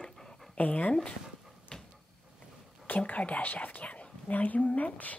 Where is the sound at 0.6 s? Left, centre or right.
Left.